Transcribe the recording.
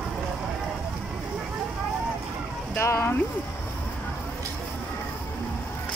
Dami.